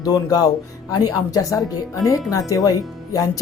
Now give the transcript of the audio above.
दोन गाव आणि आमच्यासारखे अनेक नातेवाईक यांच्या.